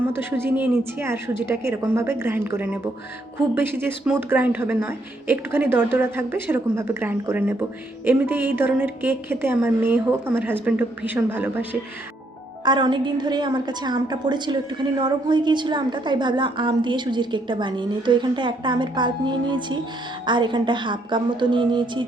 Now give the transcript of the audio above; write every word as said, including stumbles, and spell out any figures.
মতো সুজি নিয়ে নিচ্ছি আর সুজিটাকে এরকমভাবে গ্রাইন্ড করে নেব। খুব বেশি যে স্মুথ গ্রাইন্ড হবে নয়, একটুখানি দরদরা থাকবে সেরকমভাবে গ্রাইন্ড করে নেব। এমনিতেই এই ধরনের কেক খেতে আমার মেয়ে হোক, আমার হাজব্যান্ড হোক ভীষণ ভালোবাসে। আর অনেক দিন ধরেই আমার কাছে আমটা পড়েছিল, একটুখানি নরম হয়ে গিয়েছিল আমটা, তাই ভাবলাম আম দিয়ে সুজির কেকটা বানিয়ে নিই। তো এখানটা একটা আমের পাল্প নিয়ে নিয়েছি আর এখানটা হাফ কাপ মতো নিয়ে নিয়েছি।